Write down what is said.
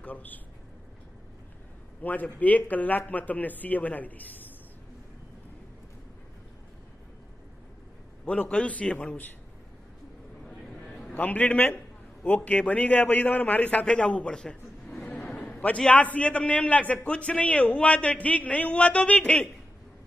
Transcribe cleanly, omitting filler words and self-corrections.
કરું છું. હું આજે 2 કલાકમાં તમને સીએ બનાવી દઈશ. બોલો, કયું સીએ ભણવું છે? Complete main? Okay, બની ગયા પછી તમારે મારી સાથે જ આવવું પડશે. પછી આ સીએ તમને એમ લાગશે કુછ નહીં હુઆ તો ઠીક, નહીં હુઆ તો ભી ઠીક.